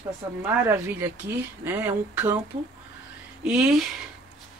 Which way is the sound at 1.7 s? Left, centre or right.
Centre.